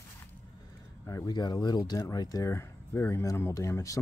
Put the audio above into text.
All right, we got a little dent right there. Very minimal damage.